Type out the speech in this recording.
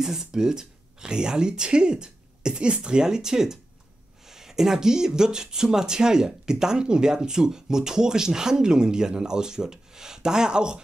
Dieses Bild Realität. Es ist Realität. Energie wird zu Materie, Gedanken werden zu motorischen Handlungen, die er dann ausführt. Daher auch